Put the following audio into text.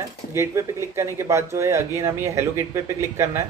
Gateway पे click करने के बाद जो है अगेन हमें ये हेलो गेटवे पे क्लिक करना है।